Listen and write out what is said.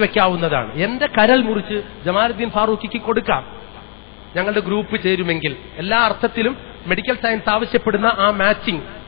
വെക്കാവുന്നതാണ്. എന്റെ കരൾ മുറിച്ച് ജമാലുദ്ദീൻ ഫാറൂഖിക്ക് കൊടുക്കാം, ഞങ്ങളുടെ ഗ്രൂപ്പ് ചേരുമെങ്കിൽ. എല്ലാ അർത്ഥത്തിലും മെഡിക്കൽ സയൻസ് ആവശ്യപ്പെടുന്ന ആ മാച്ചിങ്.